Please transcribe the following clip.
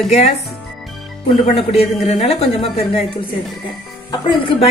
Case உண்டு பண்ணக்கூடியதுங்கிறதுனால கொஞ்சமாக பெருங்காயத்தூள் சேர்த்துருக்கேன். அப்புறம் இதுக்கு